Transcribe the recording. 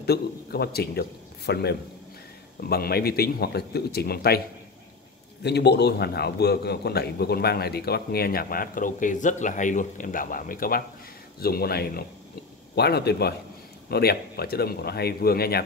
Tự các bác chỉnh được phần mềm bằng máy vi tính hoặc là tự chỉnh bằng tay. Nếu như bộ đôi hoàn hảo vừa con đẩy vừa con vang này thì các bác nghe nhạc và hát karaoke rất là hay luôn. Em đảm bảo với các bác dùng con này nó quá là tuyệt vời, nó đẹp và chất âm của nó hay, vừa nghe nhạc.